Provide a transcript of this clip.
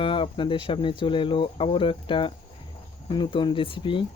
আপনাদের সামনে চলে এলো আবারও একটা নতুন রেসিপি।